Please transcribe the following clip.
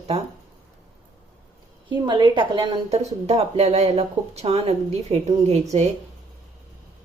ही मलाई टाकल्यानंतर सुद्धा आपल्याला याला खूप छान अगदी फेटून घ्यायचं आहे.